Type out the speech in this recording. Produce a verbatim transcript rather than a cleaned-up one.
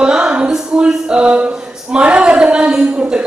வந்து ஸ்கூல்ஸ் மழை வருதுன்னா லீவ் கொடுத்துருக்காங்க.